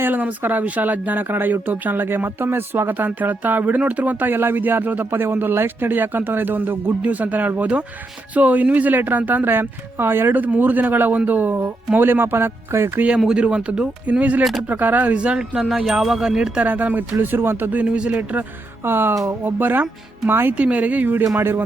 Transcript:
Hello, ನಮಸ್ಕಾರ. ವಿಶಾಲ ಜ್ಞಾನ ಕನ್ನಡ ಯೂಟ್ಯೂಬ್ ಚಾನಲ್ಗೆ ಮತ್ತೊಮ್ಮೆ ಸ್ವಾಗತ ಅಂತ ಹೇಳ್ತಾ, ವಿಡಿಯೋ ನೋಡ್ತಿರುವಂಥ ಎಲ್ಲ ವಿದ್ಯಾರ್ಥಿಗಳು ತಪ್ಪದೇ ಒಂದು ಲೈಕ್ಸ್ ನೀಡಿ. ಯಾಕಂತಂದ್ರೆ ಇದು ಒಂದು ಗುಡ್ ನ್ಯೂಸ್ ಅಂತಲೇ ಹೇಳ್ಬೋದು. ಸೊ ಇನ್ವಿಜಿಲೇಟರ್ ಅಂತಂದರೆ 2-3 ದಿನಗಳ ಒಂದು ಮೌಲ್ಯಮಾಪನ ಕ್ರಿಯೆ ಮುಗಿದಿರುವಂಥದ್ದು. ಇನ್ವಿಜಿಲೇಟರ್ ಪ್ರಕಾರ ರಿಸಲ್ಟ್ನನ್ನು ಯಾವಾಗ ನೀಡ್ತಾರೆ ಅಂತ ನಮಗೆ ತಿಳಿಸಿರುವಂಥದ್ದು. ಇನ್ವಿಜಿಲೇಟರ್ ಒಬ್ಬರ ಮಾಹಿತಿ ಮೇರೆಗೆ ಈ ವಿಡಿಯೋ ಮಾಡಿರುವಂಥದ್ದು.